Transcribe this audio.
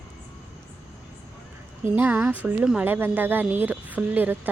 ಇನ್ನು ಫುಲ್ಲು ಮಳೆ ಬಂದಾಗ ನೀರು ಫುಲ್ ಇರುತ್ತೆ.